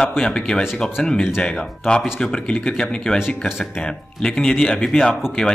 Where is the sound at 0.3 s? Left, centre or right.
Centre.